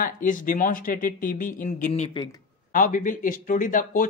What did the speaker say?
Is demonstrated TB in guinea pig. Now we will study the